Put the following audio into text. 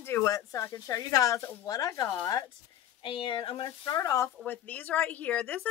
Do it so I can show you guys what I got. And I'm going to start off with these right here. This